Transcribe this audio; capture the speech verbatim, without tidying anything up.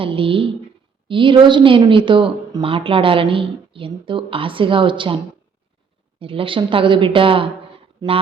తల్లి, ఈరోజు నేను నీతో మాట్లాడాలని ఎంతో ఆశగా వచ్చాను. నిర్లక్ష్యం తగదు బిడ్డా. నా.